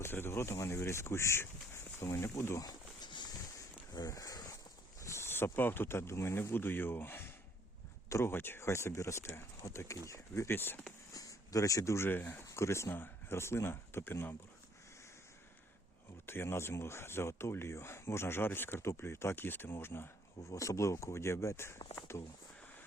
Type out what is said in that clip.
Серед городу у мене виріс кущ, думаю, не буду. Сапав тут, а думаю, не буду його трогати, хай собі росте. Отакий виріс. До речі, дуже корисна рослина топінамбур. От я на зиму заготовлюю. Можна жарити з картоплею, так їсти можна. Особливо коли діабет, то.